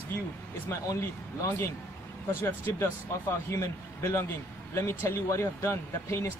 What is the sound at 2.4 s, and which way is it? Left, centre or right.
A man's voice, left.